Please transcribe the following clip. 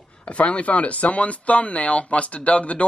I finally found it. Someone's thumbnail must have dug the door.